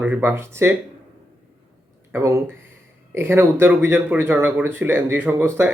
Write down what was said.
ভাসছে এবং এখানে উদ্ধার অভিযান পরিচালনা করেছিল এনজিও সংস্থা।